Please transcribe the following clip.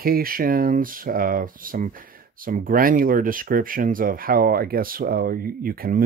Specifications, some granular descriptions of how I guess you can